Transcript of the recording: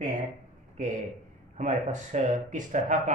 हैं कि हमारे पास किस तरह का।